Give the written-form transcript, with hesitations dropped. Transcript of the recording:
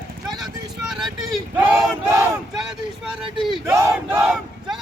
Jagadishwar Reddy down down! Jagadishwar Reddy down down!